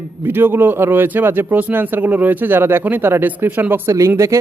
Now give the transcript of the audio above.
ভিডিওগুলো রয়েছে বা যে প্রশ্ন অ্যান্সারগুলো রয়েছে, যারা দেখোনি তারা ডেসক্রিপশন বক্সে লিঙ্ক দেখে।